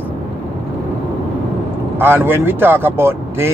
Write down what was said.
And when we talk about